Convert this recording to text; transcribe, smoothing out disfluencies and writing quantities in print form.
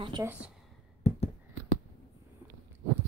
Mattress.